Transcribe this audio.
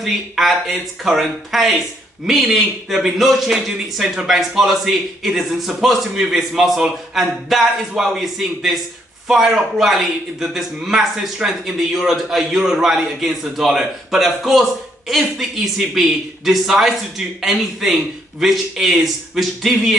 At its current pace, meaning there'll be no change in the central bank's policy. It isn't supposed to move its muscle, and that is why we are seeing this fire up rally, this massive strength in the euro rally against the dollar. But of course, if the ECB decides to do anything which deviates